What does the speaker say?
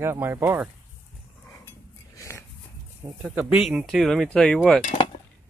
Got my bar. It took a beating too, let me tell you what.